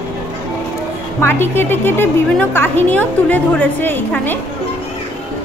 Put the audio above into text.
মাটি কেটে কেটে বিভিন্ন কাহিনীও তুলে ধরেছে এইখানে।